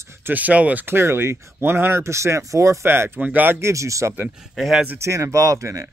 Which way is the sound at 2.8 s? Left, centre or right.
Right.